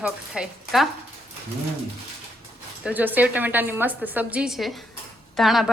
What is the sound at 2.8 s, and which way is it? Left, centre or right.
A woman's voice, centre.